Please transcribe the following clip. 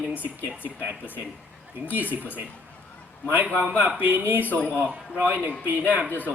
หนึ่ง17-18%ถึง 20%หมายความว่าปีนี้ส่งออก101ปีหน้าจะส่ง